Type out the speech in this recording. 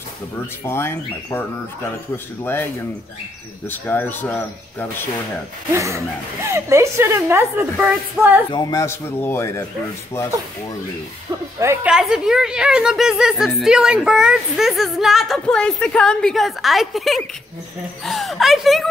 The bird's fine. My partner's got a twisted leg, and this guy's got a sore head, I would imagine. They should have messed with Birds Plus. Don't mess with Lloyd at Birds Plus or Lou. Right, guys, if you're in the business of stealing birds, this is not the place to come, because I think